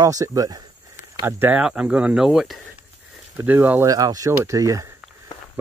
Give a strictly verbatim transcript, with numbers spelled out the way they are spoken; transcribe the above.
It, but I doubt I'm gonna know it. If I do, I'll, let, I'll show it to you.